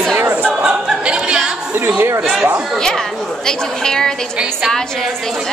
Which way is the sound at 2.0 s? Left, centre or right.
Right.